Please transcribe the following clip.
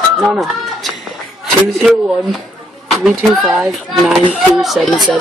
No. 201-325-9277.